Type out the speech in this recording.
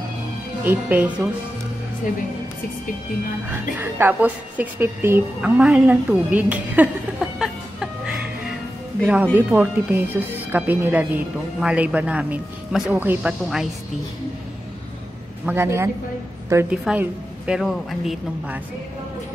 8 pesos. 7, 650 nga. Tapos, 650. Ang mahal ng tubig. Grabe, 40 pesos kape nila dito. Malay ba namin? Mas okay pa tong iced tea. Magkano yan? 35. Pero, ang liit ng baso.